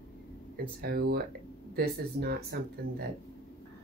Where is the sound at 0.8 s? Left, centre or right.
Right.